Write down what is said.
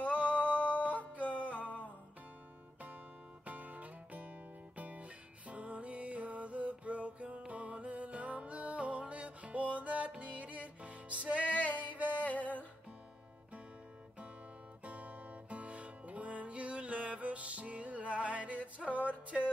You're gone. Funny, you're the broken one, and I'm the only one that needed saving. When you never see the light, it's hard to tell.